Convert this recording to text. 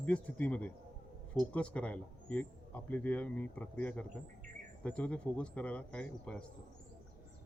सद्यस्थितीमध्ये फोकस करायला, ही आपले जे मी प्रक्रिया करताय त्याच्यामध्ये फोकस करायला काय उपाय असतात?